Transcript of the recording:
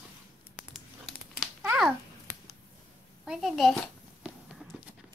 Wow. What is this?